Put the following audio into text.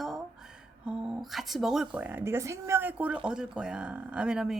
같이 먹을 거야. 네가 생명의 꼴을 얻을 거야. 아멘, 아멘.